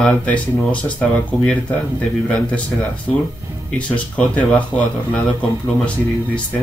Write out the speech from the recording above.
Alta y sinuosa estaba cubierta de vibrante seda azul y su escote bajo adornado con plumas iridiscentes.